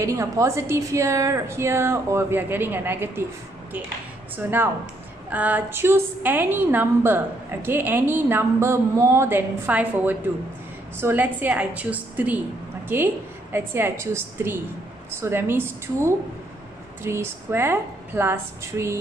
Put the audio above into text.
Getting a positive here, or we are getting a negative. Okay, so now choose any number, okay, any number more than 5 over 2. So let's say I choose 3, okay, let's say I choose 3. So that means 2, 3 square plus 3.